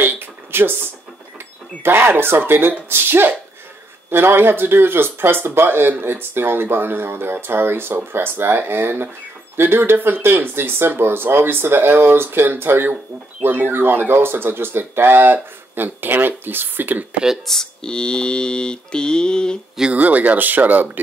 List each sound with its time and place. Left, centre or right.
0.0 s a sound: right
1.8 s speech: right
17.5 s mantra: centre
19.9 s speech: right